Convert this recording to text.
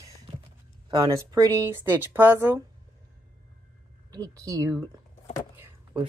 Found this pretty Stitch puzzle. He cute. With